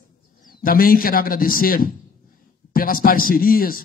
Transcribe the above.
Também quero agradecer pelas parcerias.